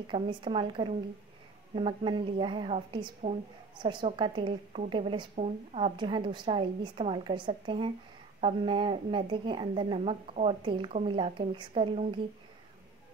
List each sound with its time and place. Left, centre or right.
0.0 s a woman's voice: centre